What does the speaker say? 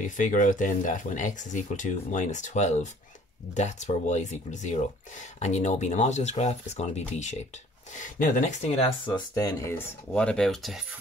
You figure out then that when x is equal to minus 12, that's where y is equal to 0. And you know, being a modulus graph, it's going to be V-shaped. Now, the next thing it asks us then is, what about to